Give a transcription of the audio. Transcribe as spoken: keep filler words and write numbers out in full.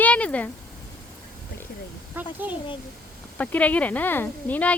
ಏನಿದೆ? ಪಕ್ಕೀರಾಗಿರೇನ ನೀನು?